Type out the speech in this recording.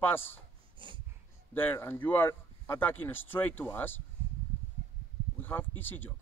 Pass there and you are attacking straight to us, we have easy job.